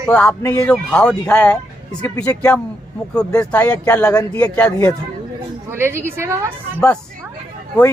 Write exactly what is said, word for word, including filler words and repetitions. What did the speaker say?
तो आपने ये जो भाव दिखाया है, इसके पीछे क्या मुख्य उद्देश्य था या क्या लगन थी या क्या ध्येय था? भोले जी की सेवा बस। बस कोई।